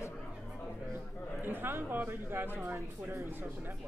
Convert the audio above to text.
And how involved are you guys on Twitter and social networks?